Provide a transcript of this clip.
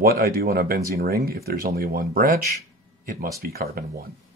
What I do on a benzene ring, if there's only one branch, it must be carbon 1.